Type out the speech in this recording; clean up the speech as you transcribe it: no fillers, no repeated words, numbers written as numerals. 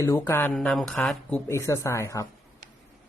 รู้การนำ class Group Exercise ครับ